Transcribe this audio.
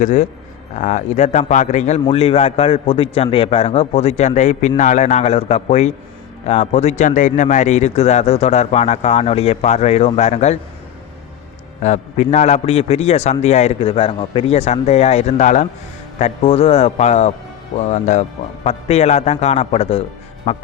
இருக்குது. இதைத்தான் பார்க்குறீங்க. முள்ளிவாய்க்கால் பொதுச்சந்தையை பாருங்க. பொதுச்சந்தை பின்னால் நாங்கள் ஒருக்கா போய் பொதுச்சந்தை என்ன மாதிரி இருக்குது அது தொடர்பான காணொலியை பார்வையிடுவோம் பாருங்கள். பின்னால் அப்படியே பெரிய சந்தையாக இருக்குது பாருங்க. பெரிய சந்தையாக இருந்தாலும் தற்போது அந்த பத்தையலாக தான் காணப்படுது.